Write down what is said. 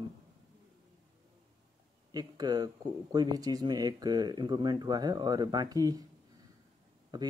एक कोई भी चीज़ में एक इम्प्रूवमेंट हुआ है। और बाकी अभी।